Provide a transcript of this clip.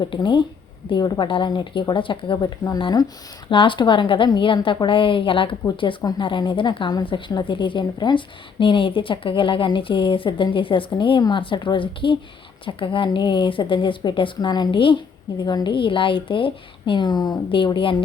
పెట్టుకుని దేవుడి పటాలన్నిటికీ కూడా చక్కగా పెట్టుకుని ఉన్నాను. లాస్ట్ వారం కదా, మీరంతా కూడా ఎలాగ పూజ చేసుకుంటున్నారు అనేది నా కామెంట్ సెక్షన్లో తెలియజేయండి ఫ్రెండ్స్. నేనైతే చక్కగా ఇలాగ అన్నీ సిద్ధం చేసేసుకుని మరుసటి రోజుకి చక్కగా అన్నీ సిద్ధం చేసి పెట్టేసుకున్నానండి. ఇదిగోండి, ఇలా అయితే నేను దేవుడి అన్ని.